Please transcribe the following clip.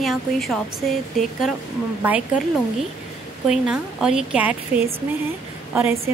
या कोई शॉप से देखकर बाय कर लूँगी कोई ना। और ये कैट फेस में है और ऐसे।